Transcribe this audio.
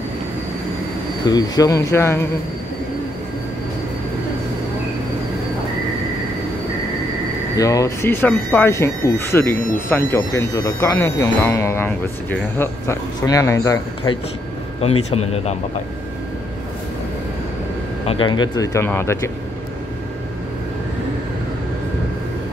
土松山。由 C38型540539编组的高年型港我49年后，在松江南站开启关闭车门的，拜拜。好，感谢自己，再见。